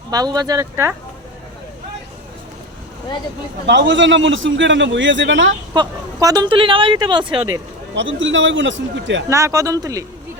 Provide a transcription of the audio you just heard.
বাবুবাজার একটা। বাবুবাজার না মনে চুমকিটা না বইয়া যাবে না। কদমতলি নামাই দিতে বলছে ওদের। কদম তুলি নামাইবো না চুমকিটা? না, কদমতলি।